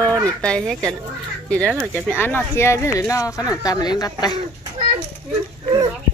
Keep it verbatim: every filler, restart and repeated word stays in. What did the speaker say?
Này tay hết cho thì đó là cho mình ăn nó chia với nó có nồng ta mình lên gặp bay.